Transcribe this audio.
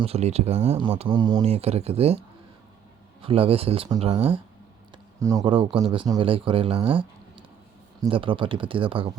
சொல்லிகிட்ருக்காங்க. மொத்தமாக 3 ஏக்கர் இருக்குது. ஃபுல்லாகவே சேல்ஸ் பண்ணுறாங்க. இன்னும் கூட உட்காந்து பேசினா விலை குறையலாங்க. இந்த ப்ராப்பர்ட்டி பற்றி தான் பார்க்க.